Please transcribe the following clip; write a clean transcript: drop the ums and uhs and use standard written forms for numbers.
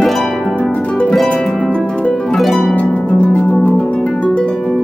(no speech)